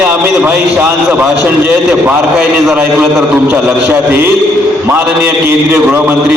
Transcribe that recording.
अमित भाई शहांचं भाषण जे आहे ते बारकाईने जर ऐकलं तर तुमच्या लक्षात येईल. माननीय केंद्रीय गृहमंत्री.